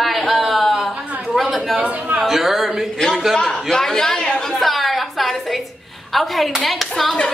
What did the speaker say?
By Gorilla, no. You heard me? Here we coming. You heard me? I'm sorry to say. Okay, next song that